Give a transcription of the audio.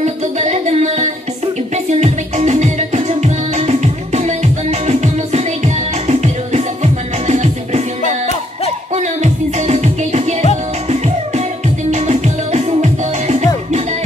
Todas las demás. Impresionarme con dinero, con champán. No me gusta, no lo vamos a negar, pero de esa forma no me vas a impresionar. Un amor sincero es lo que yo quiero. Claro que te mi amor, todo es un juego. Nada.